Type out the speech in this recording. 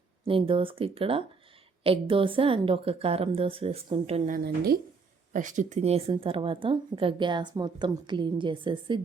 నేను దోశకి ఇక్కడ egg dosa and ఒక కారం దోశ వేసుకుంటున్నానండి. ఫస్ట్ తినేసిన తర్వాత ఇంకా గ్యాస్ మొత్తం క్లీన్ చేసేసి.